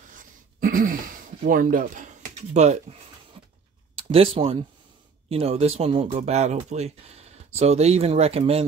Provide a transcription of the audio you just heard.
Warmed up. But this one, you know, this one won't go bad, hopefully. So they even recommend.